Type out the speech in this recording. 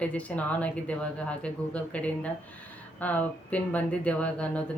Monetisation on ಆಗಿದ್ದು ಯಾವಾಗ, ಹಾಗೆ ಗೂಗಲ್ ಕಡೆಯಿಂದ ಪಿನ್ ಬಂದಿದ್ದು ಯಾವಾಗ ಅನ್ನೋದನ್ನು.